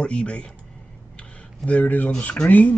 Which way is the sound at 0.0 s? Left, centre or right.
Centre.